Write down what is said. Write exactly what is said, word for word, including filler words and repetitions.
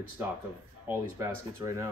Stock of all these baskets right now.